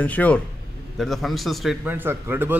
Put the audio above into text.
Ensure that the financial statements are credible.